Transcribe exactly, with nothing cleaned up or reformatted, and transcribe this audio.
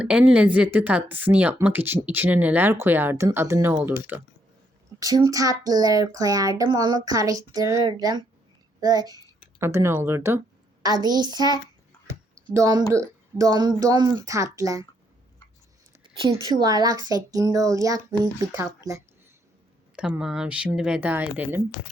En lezzetli tatlısını yapmak için içine neler koyardın? Adı ne olurdu? Tüm tatlıları koyardım, onu karıştırırdım. Ve Adı ne olurdu? Adı ise domdu, domdom tatlı. Çünkü yuvarlak şeklinde olacak büyük bir tatlı. Tamam, şimdi veda edelim.